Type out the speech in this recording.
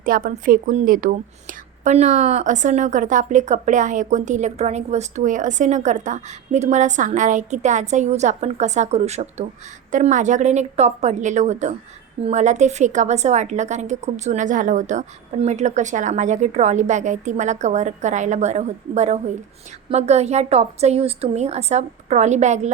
ते आपण फेकून देतो. पण असं न करता आपले कपडे आहे, कोणती इलेक्ट्रॉनिक वस्तू आहे, असे न करता मी तुम्हाला सांगणार आहे की त्याचा यूज आपण कसा करू शकतो. तर माझ्याकडे एक टॉप पडलेलं होतं, मला ते फेकावंसं वाटलं कारण की खूप जुनं झालं होतं. पण म्हटलं कशाला, माझ्याकडे ट्रॉली बॅग आहे, ती मला कवर करायला बरं होईल. मग ह्या टॉपचा यूज तुम्ही असा ट्रॉली बॅगला.